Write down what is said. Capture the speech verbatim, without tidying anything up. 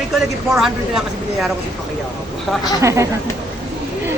Ko naging four hundred na lang kasi binayaran ko si Pacquiao.